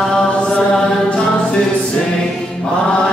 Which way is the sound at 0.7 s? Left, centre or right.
Centre.